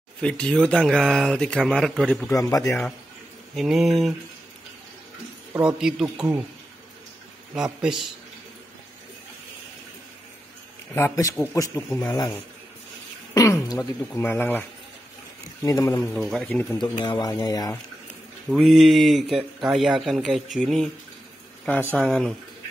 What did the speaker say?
Video tanggal 3 Maret 2024 ya. Ini roti tugu lapis kukus Tugu Malang. Roti Tugu Malang lah. Ini teman-teman tuh kayak gini bentuknya awalnya ya. Wih, kayak akan keju ini rasa nganu.